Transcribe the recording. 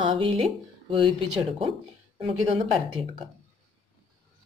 ആവിയിൽ വേവിപ്പിച്ചെടുക്കും. നമുക്കിതൊന്ന് പരത്തിയെടുക്കാം.